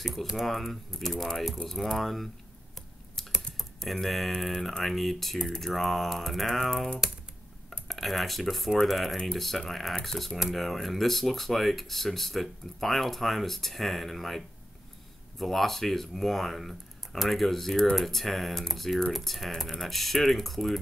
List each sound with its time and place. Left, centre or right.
0.0 s speech: centre
3.3 s typing: centre
3.8 s speech: centre
5.4 s speech: centre
5.7 s speech: centre
6.6 s speech: centre
7.9 s speech: centre
9.1 s speech: centre